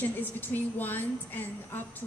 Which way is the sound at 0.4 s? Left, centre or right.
Left.